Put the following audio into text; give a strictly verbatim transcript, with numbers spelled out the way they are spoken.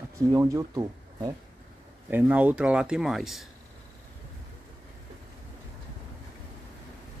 Aqui onde eu tô, né? É, na outra lá tem mais.